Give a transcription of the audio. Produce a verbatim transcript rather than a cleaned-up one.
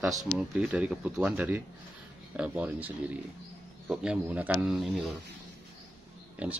Melebihi dari kebutuhan dari eh, power ini sendiri. Boxnya menggunakan ini loh, yang.